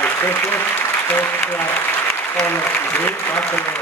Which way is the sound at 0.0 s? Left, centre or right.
Left.